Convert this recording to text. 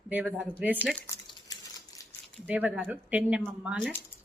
தேவதாரு bracelet, தேவதாரு 10 mm மாலை.